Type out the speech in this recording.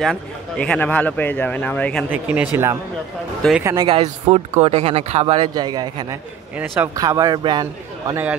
যান, এখানে ভালো পেয়ে যাবেন। আমরা এখান থেকে কিনেছিলাম। তো এখানে guys food court, এখানে খাবারের জায়গা, এখানে সব খাবারের ব্র্যান্ড অনেক।